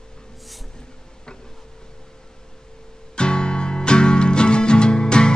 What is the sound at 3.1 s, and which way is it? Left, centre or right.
Music, left.